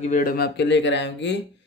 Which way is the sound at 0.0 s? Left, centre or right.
Left.